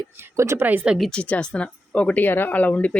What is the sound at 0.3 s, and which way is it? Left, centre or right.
Speech, right.